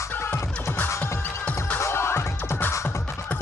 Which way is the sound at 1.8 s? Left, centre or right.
Left.